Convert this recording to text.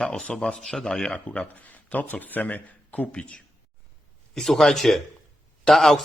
Ta osoba sprzedaje akurat to, co chcemy kupić. I słuchajcie, ta aukcja.